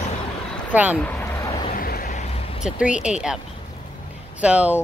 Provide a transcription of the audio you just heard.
From to 3 a.m. So.